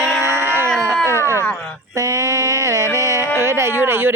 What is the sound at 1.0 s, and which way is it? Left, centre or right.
Speech, right.